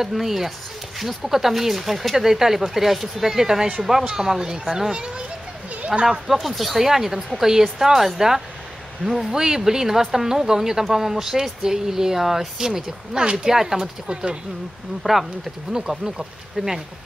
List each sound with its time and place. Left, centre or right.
0.0 s speech: centre
4.9 s a child's voice: right
5.9 s speech: centre
6.8 s speech: centre
9.3 s speech: centre
13.2 s speech: right
13.5 s speech: centre
15.0 s speech: centre
15.7 s speech: right